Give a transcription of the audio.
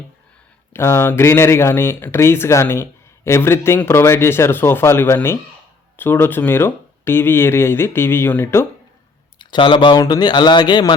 Greenery కానీ, trees కానీ everything provide చేశారు. సోఫాలు ఇవన్నీ చూడొచ్చు మీరు. టీవీ ఏరియా ఇది, టీవీ యూనిట్ చాలా బాగుంటుంది. అలాగే మన.